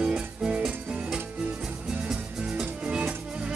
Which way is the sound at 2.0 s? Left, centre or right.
Centre.